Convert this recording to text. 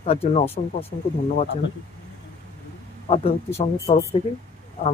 তার জন্য অসংখ্য অসংখ্য ধন্যবাদ জানাই আদ্যাশক্তি সংঘের তরফ থেকে।